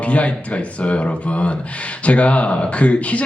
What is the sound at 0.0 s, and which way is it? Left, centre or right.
Speech, left.